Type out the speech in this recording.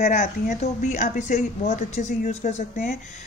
वगैरह आती हैं तो भी आप इसे बहुत अच्छे से यूज़ कर सकते हैं।